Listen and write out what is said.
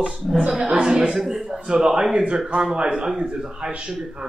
So the Listen, listen. So the onions are caramelized onions. There's a high sugar content.